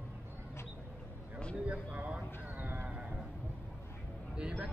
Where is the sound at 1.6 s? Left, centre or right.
Right.